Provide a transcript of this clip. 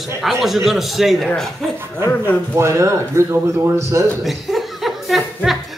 I wasn't gonna say that. I remember. Why not? You're normally the one that says it.